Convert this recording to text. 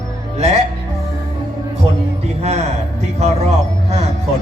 และคนที่ 5 ที่เข้ารอบ 5 คน